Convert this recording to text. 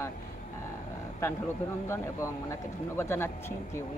প্রাণঢালা অভিনন্দন এবং ওনাকে ধন্যবাদ জানাচ্ছি যে উনি।